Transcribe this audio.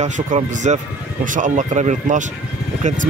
شكرا بزاف، وان شاء الله قريبين 12 وكنتمنى.